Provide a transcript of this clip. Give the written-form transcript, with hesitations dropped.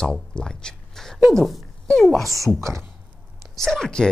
Sal light. Leandro, e o açúcar? Será que